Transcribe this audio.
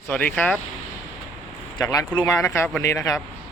สวัสดีครับ จากร้านคุรุมะนะครับ วันนี้นะครับ